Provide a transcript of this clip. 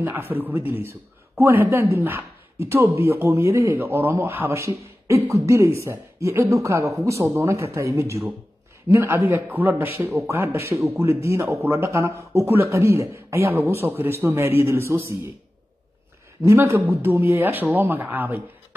Cafari kuma dilayso. Kuwan haddaan dilna, Etoobiya qoomiyadaheega, Oromo, Xabashi, cid ku dilaysa iyo cid dhulkaaga kugu soo doonan kartaa ma jiro. Nin adiga kula dhashay oo kaa dhashay oo kula diina oo kula dhaqana oo kula qabiila ayaa laguu soo kiraysto, maaliyada lasoo siiyey. Nimanka guddoomiyayaasha loo magacaabay.